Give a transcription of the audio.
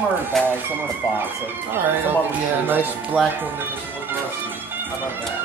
Some are in a bag, some are in a box. Like, all right, I'll give you a nice black one that doesn't look rusty. How about that?